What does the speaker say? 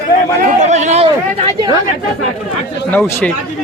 900.